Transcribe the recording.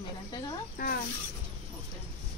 మీరు అంతే కదా? ఓకే.